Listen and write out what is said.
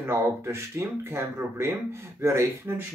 Genau, ob das stimmt, kein Problem. Wir rechnen.